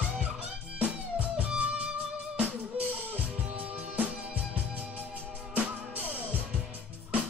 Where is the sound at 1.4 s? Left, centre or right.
Right.